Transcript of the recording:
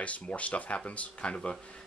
More stuff happens, kind of a